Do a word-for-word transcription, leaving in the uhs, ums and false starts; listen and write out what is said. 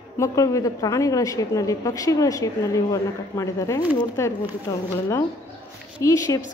ಮಕ್ಕಳು ವಿವಿಧ ಪ್ರಾಣಿಗಳ ಶೇಪ್ನಲ್ಲಿ, ಪಕ್ಷಿಗಳ ಶೇಪ್ನಲ್ಲಿ ಹೂವನ್ನು ಕಟ್ ಮಾಡಿದ್ದಾರೆ. ನೋಡ್ತಾ ಇರ್ಬೋದು ತಾವುಗಳೆಲ್ಲ ಈ ಶೇಪ್ಸ್.